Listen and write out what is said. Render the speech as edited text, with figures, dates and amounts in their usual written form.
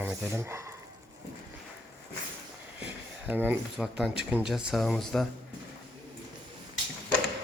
Edelim. Hemen mutfaktan çıkınca sağımızda.